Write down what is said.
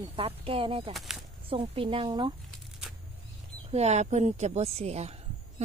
ตัดแก่แน่จ้ะ ทรงปีนังเนาะ เพื่อเพิ่นจะบ่เสีย